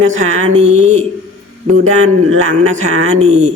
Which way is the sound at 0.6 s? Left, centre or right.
Right.